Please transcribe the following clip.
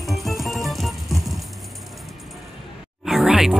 Alright,